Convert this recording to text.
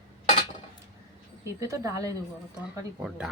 পেঁপে তো ডালে দেবো, আবার তরকারি।